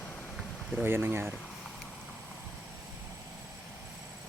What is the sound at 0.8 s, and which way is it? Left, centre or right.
Speech, right.